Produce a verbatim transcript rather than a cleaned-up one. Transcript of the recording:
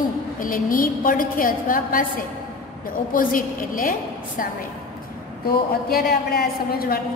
એટલે ની પડખે અથવા પાસે, ઓપોઝિટ એટલે સામે. તો અત્યારે આપણે આ સમજવાનું.